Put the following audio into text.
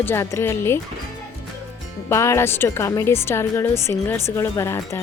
ಜಾತ್ರೆಯಲ್ಲಿ ಬಹಳಷ್ಟು ಕಾಮಿಡಿ ಸ್ಟಾರ್ಗಳು, ಸಿಂಗರ್ಸ್ಗಳು ಬರತ್ತಾರ.